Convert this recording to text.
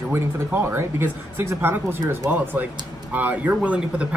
You're waiting for the call, right? Because Six of Pentacles here as well, it's like you're willing to put the